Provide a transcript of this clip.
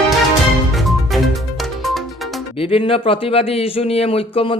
বিভিন্ন প্রতিবাদী ইস্যু নিয়ে মুখ্যমন্ত্রী।